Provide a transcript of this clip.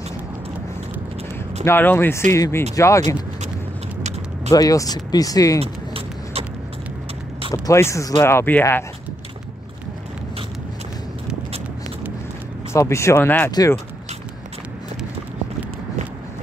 Not only see me jogging, but you'll be seeing the places that I'll be at. So I'll be showing that too.